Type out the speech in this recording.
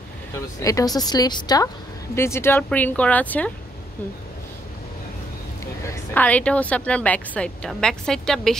এটা হচ্ছে স্লিভসটা, digital print করা আছে। আর এটা হচ্ছে আপনার ব্যাক সাইডটা। ব্যাক সাইডটা বেশি।